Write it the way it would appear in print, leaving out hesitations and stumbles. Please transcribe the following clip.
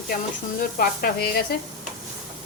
কেমন সুন্দর পাকটা হয়ে গেছে।